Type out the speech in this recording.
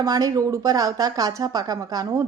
પ્રમાણે રોડ ઉપર આવતા કાચા પાકા મકાનો.